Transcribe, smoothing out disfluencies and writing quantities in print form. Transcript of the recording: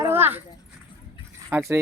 આ શ્રી.